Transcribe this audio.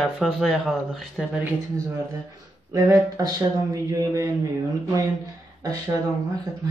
Fazla yakaladık işte, bereketimiz vardı. Evet, aşağıdan videoyu beğenmeyi unutmayın. Aşağıdan like atmayı.